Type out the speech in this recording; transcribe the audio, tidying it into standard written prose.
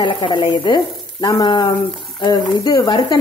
நிலக்கடலை இது நம்ம இது வறுத்த.